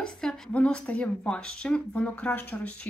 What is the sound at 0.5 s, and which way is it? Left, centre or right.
Speech, centre.